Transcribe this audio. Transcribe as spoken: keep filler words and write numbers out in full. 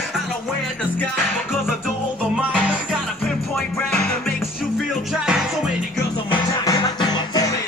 I don't wear disguise because I do the mine. Got a pinpoint rap that makes you feel trapped. So many girls on my jock, I do my phone.